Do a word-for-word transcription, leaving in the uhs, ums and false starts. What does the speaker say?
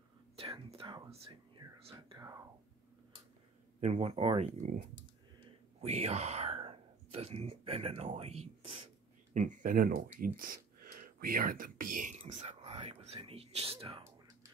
Ten thousand years ago. Then what are you? We are the Infinitoids. Infinitoids? We are the beings that lie within each stone.